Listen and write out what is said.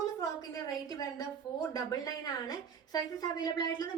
ഫ്രോക്കിന്റെ rate വരുന്നത് 499 ആണ്. Sizes available ആയിട്ടുള്ളത്.